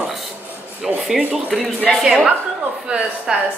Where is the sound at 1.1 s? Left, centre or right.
Centre.